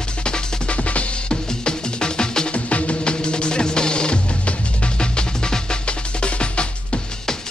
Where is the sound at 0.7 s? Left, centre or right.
Left.